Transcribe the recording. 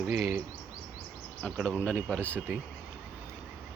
ఇది అక్కడ ఉండని పరిస్థితి.